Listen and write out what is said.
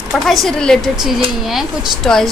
पढ़ाई से रिलेटेड चीज़ें ही हैं, कुछ टॉयज।